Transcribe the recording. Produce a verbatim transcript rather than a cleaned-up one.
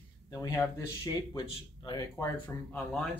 Then we have this shape, which I acquired from online.